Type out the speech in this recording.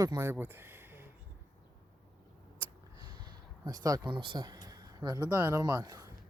Має бути. Ось так воно все виглядає нормально.